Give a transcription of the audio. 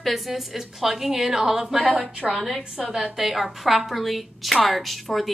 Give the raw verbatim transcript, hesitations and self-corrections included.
Business is plugging in all of my electronics so that they are properly charged for the